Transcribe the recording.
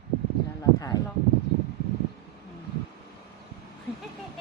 แล้วเราถ่าย